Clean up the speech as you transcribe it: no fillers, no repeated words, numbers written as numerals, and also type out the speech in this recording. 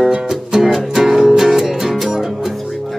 Try to come to say R minor.